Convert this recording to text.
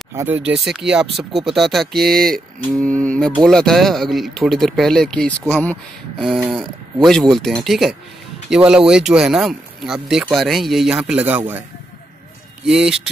हाँ, तो जैसे कि आप सबको पता था कि मैं बोला था थोड़ी देर पहले कि इसको हम वेज बोलते हैं, ठीक है। ये वाला वेज जो है ना, आप देख पा रहे हैं, ये यहाँ पे लगा हुआ है। ये।